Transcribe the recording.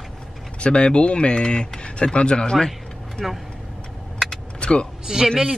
C'est bien beau, mais ça te prend du rangement. Ouais. Non. En tout cas, Si j'aimais.